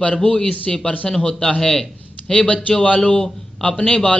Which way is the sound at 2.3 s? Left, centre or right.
Left.